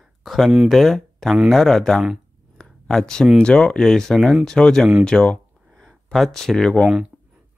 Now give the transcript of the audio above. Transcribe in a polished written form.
큰대 당나라당, 아침조 여기서는 조정조, 밭일공.